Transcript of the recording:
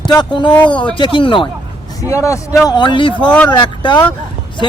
এটা কোনো চেকিং নয়, সিআরএসটা অনলি ফর একটা।